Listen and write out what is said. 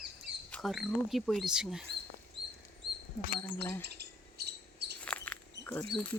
கருகி போயிடுச்சுங்க. பாருங்களேன், கருகி.